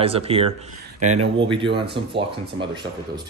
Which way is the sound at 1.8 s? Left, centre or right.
Centre.